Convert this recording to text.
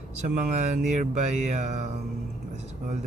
Sa mga nearby, what's it called?